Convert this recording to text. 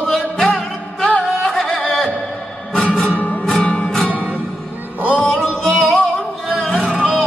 De Carte, Ordóñez.